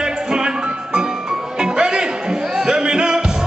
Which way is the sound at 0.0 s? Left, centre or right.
Centre.